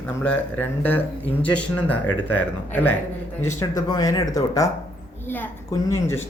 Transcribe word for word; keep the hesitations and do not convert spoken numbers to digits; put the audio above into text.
നമ്മൾ രണ്ട് ഇഞ്ചക്ഷനും എടുത്തായിരുന്നു അല്ലേ? ഇഞ്ചക്ഷൻ എടുത്തപ്പോൾ വേദന എടുത്തോ കുട്ടാ? ഇല്ല. കുഞ്ഞു ഇഞ്ചക്ഷൻ.